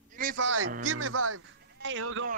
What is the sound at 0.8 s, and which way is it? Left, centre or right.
Speech, right.